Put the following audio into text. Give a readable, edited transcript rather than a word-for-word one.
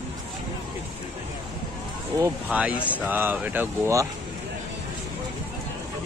ও ভাই সাহেব, এটা গোয়া।